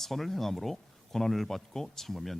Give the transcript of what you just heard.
선을 행함으로 고난을 받고 참으면.